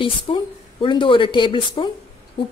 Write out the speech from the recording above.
teaspoon, உளுந்து 1 table spoon,